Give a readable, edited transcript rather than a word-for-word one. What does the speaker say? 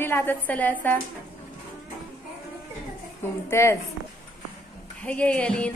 العدد 3. ممتاز. هيا يا لين.